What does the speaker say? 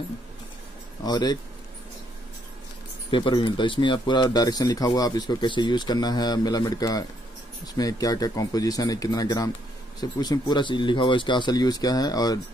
और एक पेपर भी मिलता है। इसमें आप पूरा डायरेक्शन लिखा हुआ, आप इसको कैसे यूज़ करना है, मेलामेड का इसमें क्या क्या कॉम्पोजिशन है, कितना ग्राम, सब इसमें पूरा लिखा हुआ, इसका असल यूज़ क्या है और।